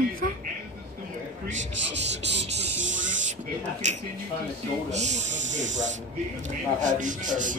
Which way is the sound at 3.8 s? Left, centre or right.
Right.